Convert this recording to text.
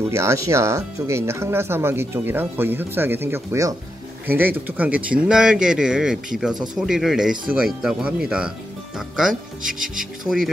우리 아시아 쪽에 있는 항라사마귀 쪽이랑 거의 흡사하게 생겼고요. 굉장히 독특한 게 뒷날개를 비벼서 소리를 낼 수가 있다고 합니다. 약간 씩씩씩 소리를.